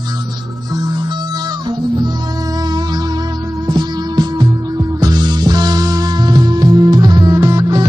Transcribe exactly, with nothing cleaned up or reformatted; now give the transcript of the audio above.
(no speech)